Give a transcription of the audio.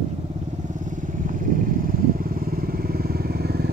(no speech)